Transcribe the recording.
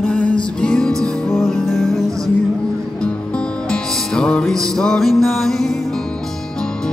As beautiful as you. Starry, starry night.